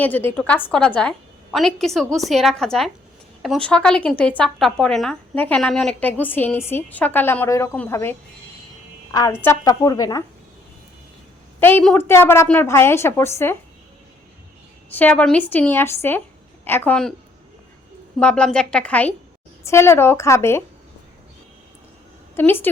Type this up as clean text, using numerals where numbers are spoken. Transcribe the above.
যদি একটু কাজ করা যায়, অনেক কিছু গুছিয়ে রাখা যায় এবং সকালে কিন্তু এই চাপটা পড়ে না। দেখেন আমি অনেকটা গুছিয়ে নিছি, সকালে আমার ওই রকমভাবে আর চাপটা পড়বে না। তো এই মুহূর্তে আবার আপনার ভাই এসে পড়ছে, সে আবার মিষ্টি নিয়ে আসছে। এখন ভাবলাম যে একটা খাই, ছেলেরাও খাবে। তো মিষ্টি।